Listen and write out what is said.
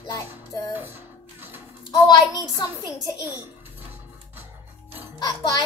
Like the... Oh, I need something to eat. But I